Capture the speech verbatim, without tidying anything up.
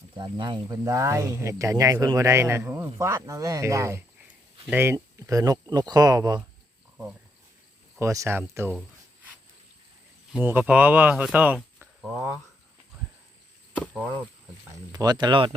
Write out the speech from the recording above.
อาจารย์ใหญ่เพิ่นได้ อาจารย์ใหญ่เพิ่นบ่ได้นะ ผมฟาดเอาเลยได้ ได้เพิ่นนกนกข้อบ่ ขอ คอสามตัวหมูก็พอบ่พ่อท้อง พอพอรถไป พอตลอด